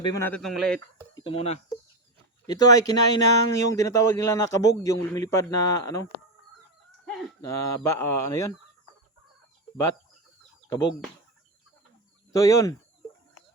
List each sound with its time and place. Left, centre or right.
0.0 s speech: centre
1.1 s speech: left
2.5 s speech: centre
7.0 s chicken: centre
7.4 s speech: centre
12.3 s speech: centre